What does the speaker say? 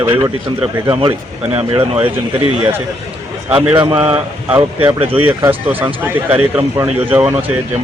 વહીવટીતંત્ર ભેગા મળી અને આ મેળાનું આયોજન કરી રહ્યા છે. આ મેળામાં આ વખતે આપણે જોઈએ ખાસ તો સાંસ્કૃતિક કાર્યક્રમ પણ યોજાવાનો છે, જેમાં.